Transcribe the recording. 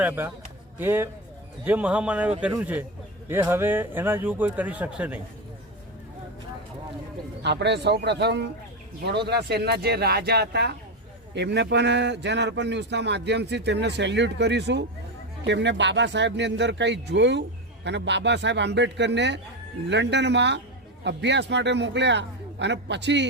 આપ્યા. એ જે મહામાનવે કર્યું છે એ હવે એના જેવું કોઈ કરી શકશે નહીં. આપણે સૌપ્રથમ વડોદરા શહેરના જે રાજા હતા એમને પણ જન અર્પણ ન્યૂઝના માધ્યમથી તેમને સેલ્યુટ કરીશું કે એમને બાબા સાહેબની અંદર કંઈ જોયું અને બાબા સાહેબ આંબેડકરને લંડનમાં અભ્યાસ માટે મોકલ્યા અને પછી.